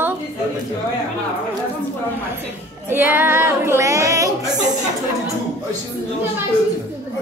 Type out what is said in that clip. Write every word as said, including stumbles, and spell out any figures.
Yeah, relax. twenty-two. I should.